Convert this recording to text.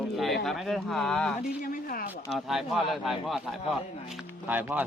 โอเคครับ ไม่ได้ทา อันนี้ยังไม่ทาว่ะ เอาถ่ายพ่อเลยถ่ายพ่อถ่ายพ่อ ถ่ายพ่อ